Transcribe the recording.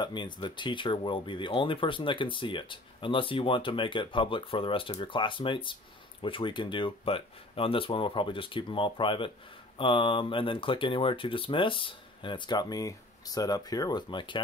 That means the teacher will be the only person that can see it, unless you want to make it public for the rest of your classmates, which we can do, but on this one we'll probably just keep them all private. And then click anywhere to dismiss, and it's got me set up here with my camera.